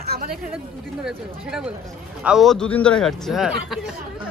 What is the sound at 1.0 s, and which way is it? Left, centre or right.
A man's voice, centre.